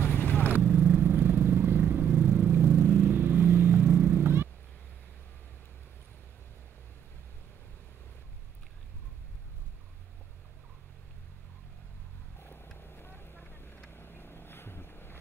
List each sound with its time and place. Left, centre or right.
0.0 s vehicle: left
0.9 s vehicle: right
3.9 s music: right
4.2 s music: right
12.7 s vehicle: left